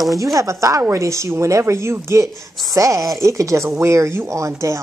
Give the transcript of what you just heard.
When you have a thyroid issue, whenever you get sad, it could just wear you on down.